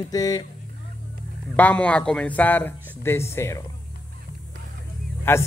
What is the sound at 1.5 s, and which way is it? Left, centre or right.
Speech, centre.